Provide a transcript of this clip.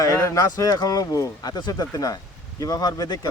এটা নাচ হয়ে এখন লবো হাতে সইতাতে না কিবা পারবে দেখে।